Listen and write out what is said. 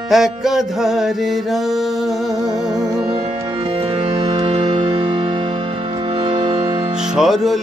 একাধারে রাম। সরল।